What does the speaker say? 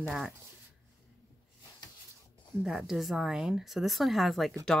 That design. So this one has like